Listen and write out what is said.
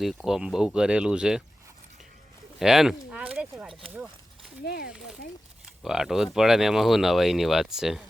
કોમ બહુ કરેલું છે, હે ને? આવડે છે વાળતા જો. વાટવું જ પડે ને, એમાં શું નવાઈની વાત છે.